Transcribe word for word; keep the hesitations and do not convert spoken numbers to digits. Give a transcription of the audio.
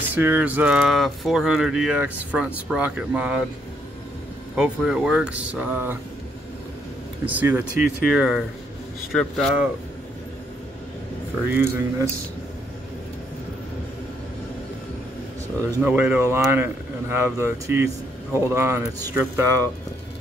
Here's a four hundred E X front sprocket mod. Hopefully it works. Uh, you can see the teeth here are stripped out for using this. So there's no way to align it and have the teeth hold on. It's stripped out.